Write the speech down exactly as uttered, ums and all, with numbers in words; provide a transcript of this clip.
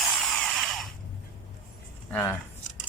Nah.